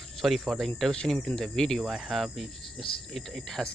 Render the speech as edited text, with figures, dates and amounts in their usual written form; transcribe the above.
Sorry for the interruption in between the video. I have it has.